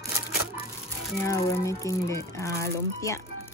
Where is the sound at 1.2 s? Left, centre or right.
Centre.